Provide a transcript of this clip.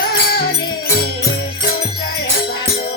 संशय.